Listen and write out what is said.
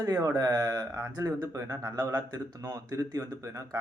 அஞ்சலி வந்து பார்த்தீங்கன்னா நல்லவளா திருத்தணும். திருத்தி வந்து பார்த்தீங்கன்னா.